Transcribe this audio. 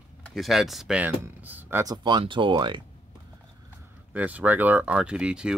His head spins. That's a fun toy. This regular R2-D2